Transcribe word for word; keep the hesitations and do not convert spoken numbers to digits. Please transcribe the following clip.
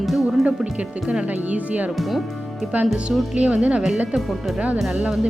வந்து உருண்டை பிடிக்கிறதுக்கு நல்லா ஈஸியாக இருக்கும். இப்போ அந்த சூட்லேயே வந்து நான் வெல்லத்தை போட்டுடுறேன். அதை நல்லா வந்து.